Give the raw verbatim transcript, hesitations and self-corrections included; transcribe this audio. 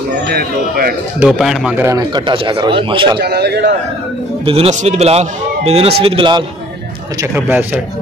दो पैंठ मंग रहे हैं। कट्टा चेक करो जी, माशाल्लाह। Business with Bilal, business with Bilal. अच्छा, कर बैक साइड।